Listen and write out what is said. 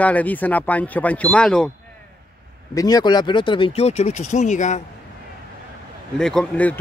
Le dicen a Pancho, Pancho Malo. Venía con la pelota el 28, Lucho Zúñiga. Le